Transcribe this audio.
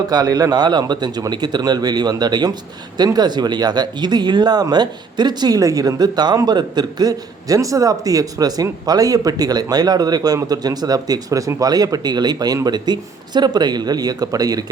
காலையில் 4:55 மணிக்கு திருநெல்வேலி வந்தடையும் தென்காசி வழியாக. இது இல்லாமல் திருச்சியில் இருந்து தாம்பரத்திற்கு ஜன்சதாப்தி எக்ஸ்பிரஸின் பழைய பெட்டிகளை, மயிலாடுதுறை கோயம்புத்தூர் ஜன்சதாப்தி எக்ஸ்பிரஸின் பழைய பெட்டிகளை பயன்படுத்தி சிறப்பு ரயில்கள் இயக்கப்பட இருக்கிறது.